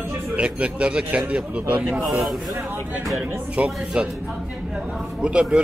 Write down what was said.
Ekmekler de kendi yapılıyor. Ben bunu söyledim. Ekmeklerimiz. Çok güzel. Bu da börek.